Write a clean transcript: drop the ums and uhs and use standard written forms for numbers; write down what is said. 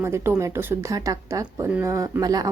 टोमॅटोसुद्धा टाकतात, पण मला.